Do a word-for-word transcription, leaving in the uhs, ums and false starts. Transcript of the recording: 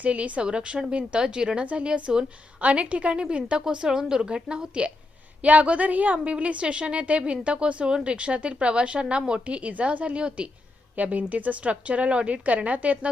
असलेली संरक्षण भिंत जीर्ण झाली असून अनेक ठिकाणी भिंत कोसळून दुर्घटना होतीये. या अगोदरही आंबिवली स्टेशन येथे भिंत कोसळून रिक्षातील प्रवाशांना मोठी इजा झाली होती. या भिंतीचं स्ट्रक्चरल ऑडिट करण्यात येत.